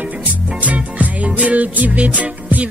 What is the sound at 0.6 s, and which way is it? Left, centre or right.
Music, right.